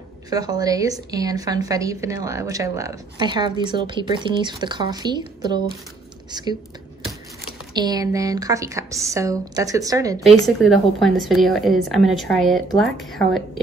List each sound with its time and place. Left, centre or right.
0.3 s a woman's voice: centre
7.7 s a woman's voice: centre
10.2 s a woman's voice: centre